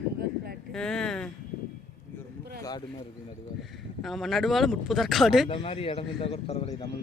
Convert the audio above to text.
காடு மாதிரி இருக்கு நடுவால. ஆமாம், நடுவால முட்புதர் காடு. அந்த மாதிரி இடம் இருந்தால் கூட பரவாயில்ல. தமிழ்.